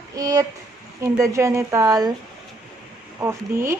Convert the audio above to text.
It in the genital of the